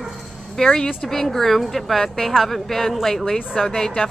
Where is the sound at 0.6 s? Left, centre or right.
Centre.